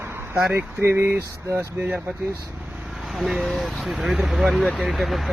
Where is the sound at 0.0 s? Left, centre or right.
Right.